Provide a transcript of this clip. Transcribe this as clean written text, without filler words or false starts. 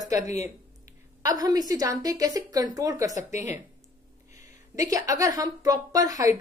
कर लिए। अब हम इसे जानते हैं कैसे कंट्रोल कर सकते हैं। देखिए, अगर हम प्रॉपर